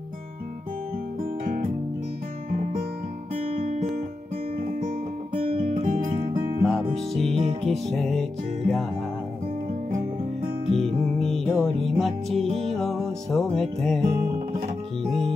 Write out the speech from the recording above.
眩しい季節が金色に街を染めて、君。